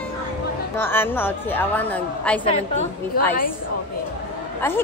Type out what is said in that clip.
No, I'm not a kid. I want an ice lemon tea with ice. Okay. I hate.